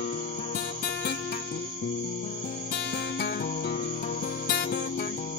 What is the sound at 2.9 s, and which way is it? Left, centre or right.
Music, left.